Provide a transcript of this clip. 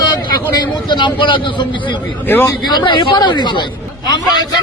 এখন এই মুহূর্তে নাম করা একজন সঙ্গীত শিল্পী। এবং আমরা এপারে আমরা এখানে।